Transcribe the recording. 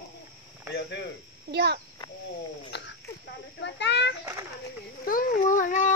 Yog.